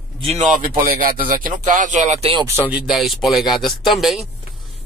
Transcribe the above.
De 9 polegadas aqui no caso, ela tem a opção de 10 polegadas também.